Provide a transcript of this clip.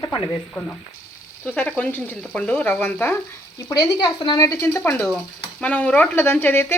చింతపండు వేసుకుందాం. చూసారా, కొంచెం చింతపండు రవ్వంతా. ఇప్పుడు ఎందుకు వేస్తున్నానంటే చింతపండు మనం రోట్లో దంచేదైతే.